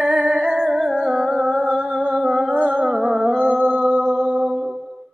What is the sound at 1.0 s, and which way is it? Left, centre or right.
Music, centre.